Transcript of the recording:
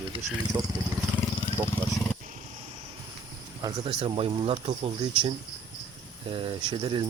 Şimdi çok geliyor. Toklar şu an. Arkadaşlar, maymunlar tok olduğu için şeyler.